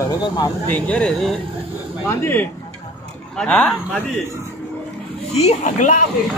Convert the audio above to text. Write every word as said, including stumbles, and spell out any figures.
बरोबर माणूस डेंजर आहे रे. मादी. हा? मादी. ही हगला.